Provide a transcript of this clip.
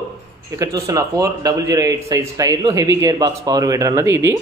ఇక్కడ చూస్తున్న 4008 సైజ్ టైర్లు, heavy gear box power weeder అన్నది ఇది.